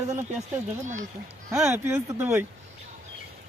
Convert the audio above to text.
জন্য পেঁয়াজ টেয়াজ দেবেন না কিছু? হ্যাঁ, পেঁয়াজ তো দেবোই।